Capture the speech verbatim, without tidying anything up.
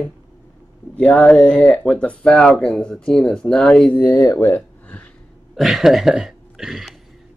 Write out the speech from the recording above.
Got a hit with the Falcons, a team that's not easy to hit with.